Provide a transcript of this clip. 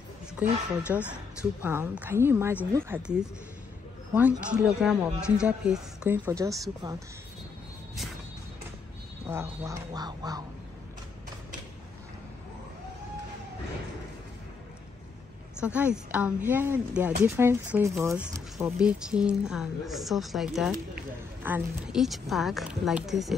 is going for just £2. Can you imagine? Look at this. 1 kilogram of ginger paste is going for just £2. Wow, wow, wow, wow. So guys, here there are different flavors for baking and stuff like that, and each pack like this.